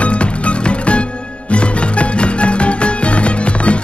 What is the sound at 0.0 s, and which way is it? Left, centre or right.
Music, left.